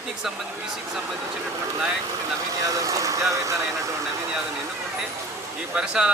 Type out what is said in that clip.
బీసీకి సంబంధించినటువంటి నాయకుడి నవీన్ యాదవ్ని, విద్యావేత్త అయినటువంటి నవీన్ యాదవ్ని ఎన్నుకుంటే ఈ పరిసరాల.